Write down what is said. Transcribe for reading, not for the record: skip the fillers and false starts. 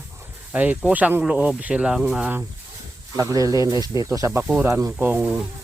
Ay kusang loob silang naglilinis dito sa bakuran kung.